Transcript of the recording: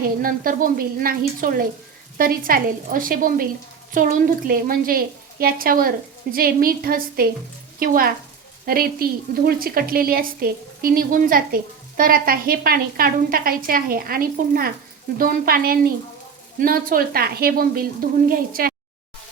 नंतर बोंबील नाही चोळले तरी चालेल. असे बोंबील चोळून धुतले म्हणजे याच्यावर जे मीठ असते किंवा रेती धूळ चिकटलेली असते ती निघून जाते. तर आता हे पाणी काढून टाकायचे आहे आणि पुन्हा दोन पाण्यांनी न चोळता हे बोंबील धुवून घ्यायचे आहे.